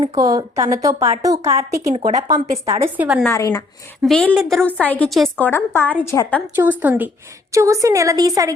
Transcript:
తనతో పాటు కార్తీక్ని కూడా పంపిస్తాడు శివనారాయణ. వీళ్ళిద్దరూ సైగ చేసుకోవడం పారిజాతం చూస్తుంది. చూసి నిలదీసి.